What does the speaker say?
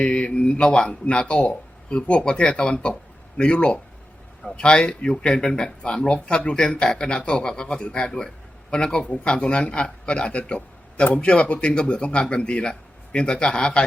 ระหว่างนาโต้คือพวกประเทศตะวันตกในยุโรป ใช้ยูเครนเป็นแบบสนามรบถ้ายูเครนแตกก็นาโต้ก็ถือแพ้ด้วย เพราะฉะนั้นก็สงครามตรงนั้นอ่ะก็อาจจะจบ แต่ผมเชื่อว่าปูตินก็เบื่อสงครามเต็มทีแล้วเพียงแต่จะหาใคร